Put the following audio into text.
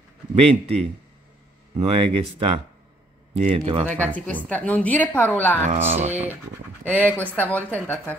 20. Non è che sta. Niente, Niente, ragazzi, questa... Non dire parolacce. Ah, questa volta è andata.